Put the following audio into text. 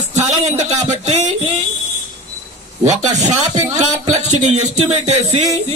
స్థలం ఉంది కాబట్టి ఒక షాపింగ్ కాంప్లెక్స్ కి ఎస్టిమేట్ వేసి.